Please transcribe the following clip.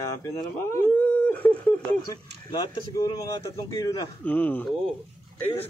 Champion na naman. Lahat na siguro mga 3 kilo na. Oo. Eh,